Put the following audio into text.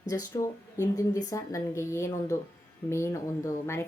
Just ಹಿಂದಿನ ದಿವಸ ನನಗೆ ಏನೊಂದು ಮೇನ್ ಒಂದು.